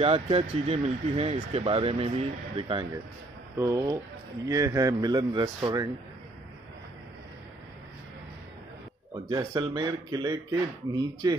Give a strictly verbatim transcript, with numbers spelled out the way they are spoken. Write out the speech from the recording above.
क्या क्या चीज़ें मिलती हैं इसके बारे में भी दिखाएंगे। तो ये है मिलन रेस्टोरेंट और जैसलमेर किले के नीचे।